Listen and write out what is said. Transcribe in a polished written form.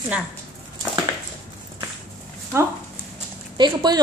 Nah. Hả? Peb koj pw.